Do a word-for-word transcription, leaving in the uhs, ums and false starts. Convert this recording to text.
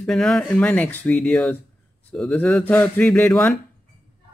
Spinner in my next videos. So this is the third three blade one.